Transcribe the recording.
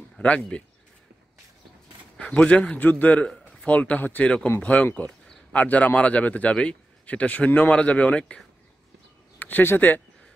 রাখবে। বুঝেন, যুদ্ধের ফলটা হচ্ছে এরকম ভয়ঙ্কর। আর যারা মারা যাবে তো যাবেই, সেটা সৈন্য মারা যাবে অনেক, সেই সাথে।